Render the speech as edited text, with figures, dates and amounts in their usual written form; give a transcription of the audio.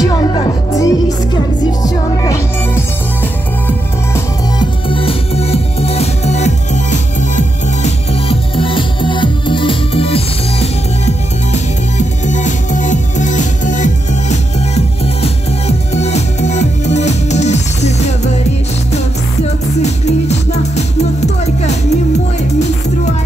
Девчонка, дерись как девчонка. Ты говоришь, что все циклично, но только не мой менструальный.